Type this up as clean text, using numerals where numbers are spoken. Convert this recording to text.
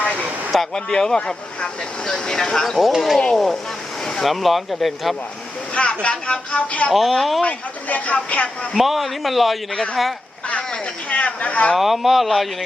ตากวันเดียวป่ะครับ ทำแต่เงินนี่นะคะ โอ้ น้ำร้อนกระเด็นครับ ค่ะการทำข้าวแคบ อ๋อ นะคะทำไมเขาถึงเรียกข้าวแคบเพราะ หม้อนี้มันลอยอยู่ในกระทะ ปากมันจะแคบนะคะ อ๋อ หม้อลอยอยู่ใน